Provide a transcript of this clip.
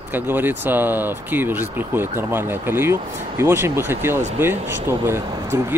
Как говорится, в Киеве жизнь приходит в нормальную колею. И очень бы хотелось бы, чтобы в других